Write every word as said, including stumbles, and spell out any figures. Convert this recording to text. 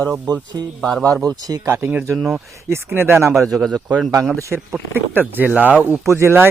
বলছি, বারবার বলছি, কাটিংয়ের জন্য স্ক্রিনে দেওয়া নাম্বারে যোগাযোগ করেন। বাংলাদেশের প্রত্যেকটা জেলা, উপজেলায়।